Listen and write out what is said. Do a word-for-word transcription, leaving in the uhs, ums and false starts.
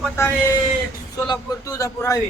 पता आहे सोलापूर तुळजापूर हायवे.